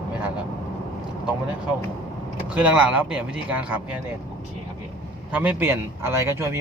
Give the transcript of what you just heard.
ไม่ทันแล้ว ตรงไปเลยเข้าอุโมงค์คือหลังๆแล้วเปลี่ยนวิธีการขับแค่นี้เอง โอเคครับพี่ ถ้าไม่เปลี่ยนอะไรก็ช่วยพี่